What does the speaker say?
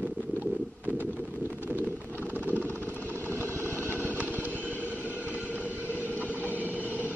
(no speech)